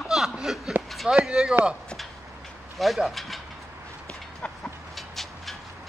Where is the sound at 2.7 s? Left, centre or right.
Centre.